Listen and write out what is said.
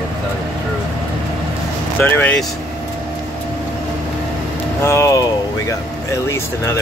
To tell you the truth. So anyways, oh, we got at least another